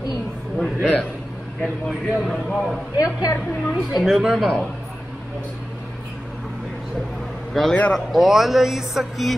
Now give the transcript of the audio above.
Isso. É. Quer limão e gelo normal? Eu quero com limão e gelo. O meu normal. Galera, olha isso aqui.